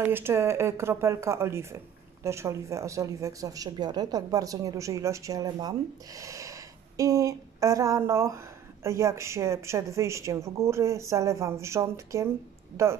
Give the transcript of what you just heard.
Jeszcze kropelka oliwy. Też oliwę z oliwek zawsze biorę, tak bardzo niedużej ilości, ale mam. I rano, jak się przed wyjściem w góry, zalewam wrzątkiem.